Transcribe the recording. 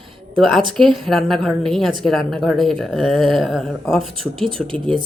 তো আজকে রান্নাঘর নেই, আজকে রান্নাঘরের অফ, ছুটি দিয়েছে।